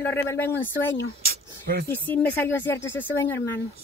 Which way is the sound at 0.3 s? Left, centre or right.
Centre.